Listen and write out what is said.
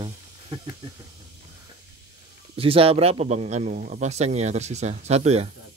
Sisa berapa, Bang? Anu, apa sengnya tersisa? Satu ya?